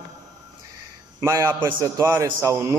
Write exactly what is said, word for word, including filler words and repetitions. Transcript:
mai apăsătoare sau nu.